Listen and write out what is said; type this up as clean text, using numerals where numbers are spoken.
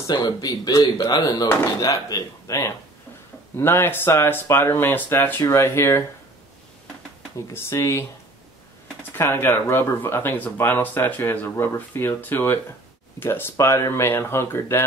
This thing would be big, but I didn't know it'd be that big. Damn. Nice size Spider-Man statue right here. You can see it's kind of got a rubber, I think it's a vinyl statue, it has a rubber feel to it. You got Spider-Man hunkered down.